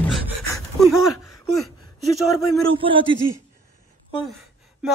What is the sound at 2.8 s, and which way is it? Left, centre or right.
Speech, centre.